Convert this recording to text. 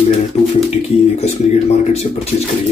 मैंने 250 की Kashmiri gate market से परचेज करी है।